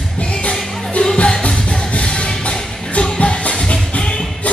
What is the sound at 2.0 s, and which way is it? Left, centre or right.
Music, left.